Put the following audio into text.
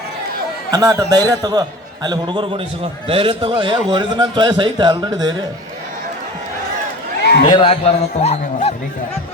ಅಣ್ಣ, ಅಟ ಧೈರ್ಯ ತಗೋ, ಅಲ್ಲಿ ಹುಡುಗರು ಗುಡಿಸ್ಕೋ. ಧೈರ್ಯ ತಗೋ. ಏ, ಒರಿಜಿನಲ್ ಚಾಯ್ಸ್ ಐತೆ ಆಲ್ರೆಡಿ, ಧೈರ್ಯ. ನೀರು ಹಾಕ್ಲಾರ್ದ ತಗೊಂಡ ನೀವು ತಲೆ.